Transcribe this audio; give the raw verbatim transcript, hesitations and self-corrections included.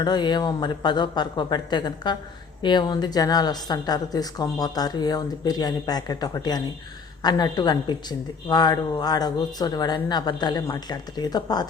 ఏమో మరి పదో పరకో పెడితే కనుక ఏముంది, జనాలు వస్తుంటారు, తీసుకొని పోతారు, ఏముంది బిర్యానీ ప్యాకెట్ ఒకటి అని అన్నట్టు కనిపించింది. వాడు ఆడ కూర్చొని వాడు అన్ని అబద్ధాలే మాట్లాడతాడు. ఏదో పాత.